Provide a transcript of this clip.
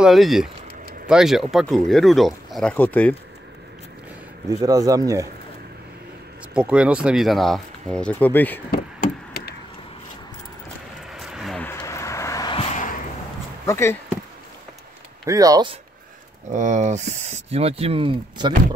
Lidi, takže opakuju, jedu do Rachoty, kdy teda za mě spokojenost nevídaná, řekl bych. Roky, hlídal jsi? S tímhletím celým.